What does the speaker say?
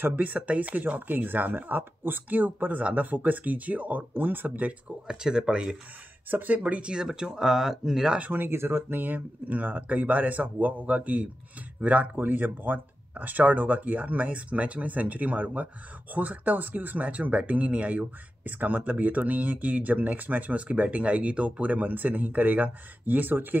26-27 के जो आपके एग्ज़ाम है, आप उसके ऊपर ज़्यादा फोकस कीजिए और उन सब्जेक्ट्स को अच्छे से पढ़िए। सबसे बड़ी चीज़ है बच्चों, निराश होने की ज़रूरत नहीं है। कई बार ऐसा हुआ होगा कि विराट कोहली जब बहुत अश्योर्ड होगा कि यार मैं इस मैच में सेंचुरी मारूंगा, हो सकता है उसकी उस मैच में बैटिंग ही नहीं आई हो। इसका मतलब ये तो नहीं है कि जब नेक्स्ट मैच में उसकी बैटिंग आएगी तो वो पूरे मन से नहीं करेगा। ये सोच के।